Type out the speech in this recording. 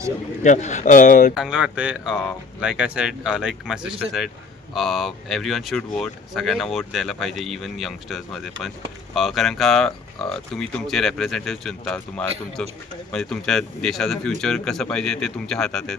चांगलं वाटतंय. Like I said, like my sister said, everyone should vote. सगळ्यांना vote द्यायला पाहिजे, इवन यंगस्टर्समध्ये पण, कारण का तुम्ही तुमचे रेप्रेझेंटेटिव्ह चुनता. तुम्हाला तुमचं म्हणजे तुमच्या देशाचं फ्युचर कसं पाहिजे ते तुमच्या हातात आहे.